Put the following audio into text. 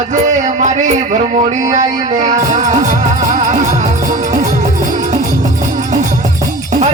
જે મારી ભરમોડી આઈ લ્યા.